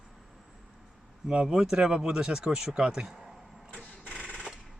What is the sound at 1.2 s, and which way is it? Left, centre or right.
Speech, right.